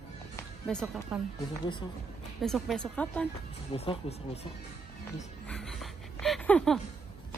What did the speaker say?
Besok kapan? Besok besok. Besok besok kapan? Besok besok besok. Besok.